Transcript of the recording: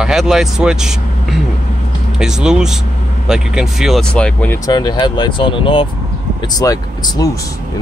Headlight switch is loose. Like you can feel, it's like when you turn the headlights on and off, it's like it's loose.